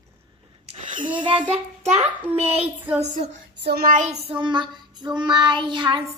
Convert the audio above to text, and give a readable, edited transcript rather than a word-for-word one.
That made so my hands.